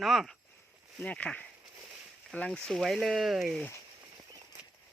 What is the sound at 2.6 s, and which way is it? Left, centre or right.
Speech, centre.